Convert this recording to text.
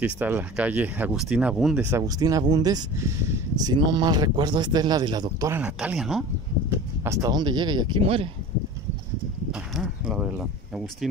Aquí está la calle Agustina Bundes. Agustina Bundes, si no mal recuerdo, esta es la de la doctora Natalia, ¿no? Hasta dónde llega y aquí muere. Ajá, la de la Agustina.